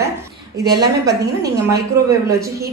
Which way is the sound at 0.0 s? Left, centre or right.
Centre.